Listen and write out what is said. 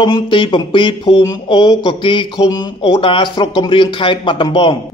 ទី7 ភូមិអូកគី ឃុំអូដា ស្រុកកំរៀង ខេត្តបាត់ដំបង។